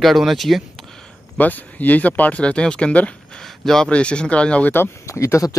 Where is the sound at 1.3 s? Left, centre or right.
Centre.